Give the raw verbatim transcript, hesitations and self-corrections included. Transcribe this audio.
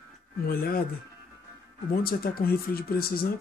uma olhada. O bom de você estar com rifle de precisão.